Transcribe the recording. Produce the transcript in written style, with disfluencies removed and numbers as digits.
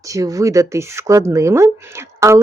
Видатись складними, але